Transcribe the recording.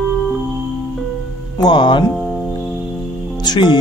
1 3।